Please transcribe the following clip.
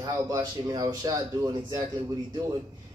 Yahweh Bashem Yahawashi doing exactly what he doing.